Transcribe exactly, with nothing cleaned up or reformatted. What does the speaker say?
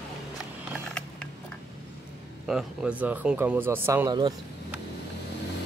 À, bây giờ không còn một giọt xăng nào luôn.